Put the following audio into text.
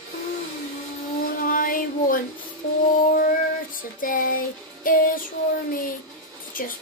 All I want for today is for me to just